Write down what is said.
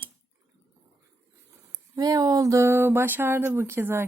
Ve oldu. Başardı bu kez.